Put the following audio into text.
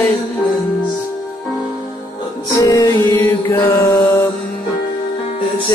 Until you come.